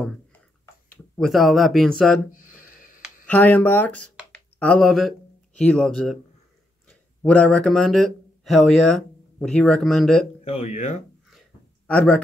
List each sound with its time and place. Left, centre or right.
0.0 s a sound: centre
0.8 s speech: centre
3.3 s speech: centre
4.2 s a sound: centre
6.9 s speech: centre
10.4 s speech: left
11.9 s speech: centre